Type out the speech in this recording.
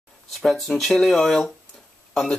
Spread some chili oil on the